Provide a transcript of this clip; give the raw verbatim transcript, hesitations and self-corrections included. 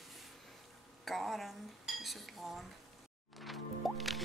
Got him. This is long.